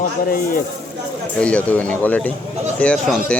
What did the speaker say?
જોઈ લો તુવેરની ક્વોલિટી. 1300.